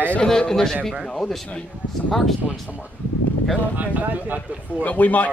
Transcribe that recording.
And there should be, no, there should be some marks going somewhere. Okay. But we might.